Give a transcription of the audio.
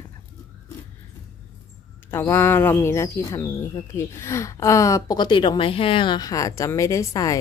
แต่ว่าเรามีหน้าที่ทำอย่างนี้ก็คือ ปกติดอกไม้แห้งอะค่ะ จะไม่ได้ใส่